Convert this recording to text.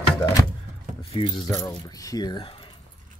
Stuff. The fuses are over here.